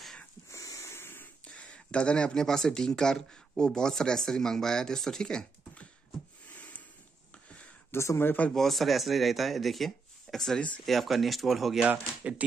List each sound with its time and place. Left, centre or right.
0.5 s wheeze: left
1.0 s a sound: left
1.4 s speech: left
6.5 s a sound: left
7.9 s speech: left
8.5 s speech: centre
12.2 s speech: right